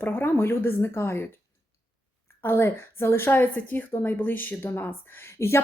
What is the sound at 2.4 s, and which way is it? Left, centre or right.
Speech, left.